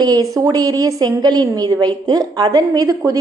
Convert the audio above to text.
சூடேறிய செங்கலின் மீது வைத்து அதன் மீது.